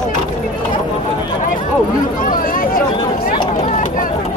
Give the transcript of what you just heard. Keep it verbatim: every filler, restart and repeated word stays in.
Oh,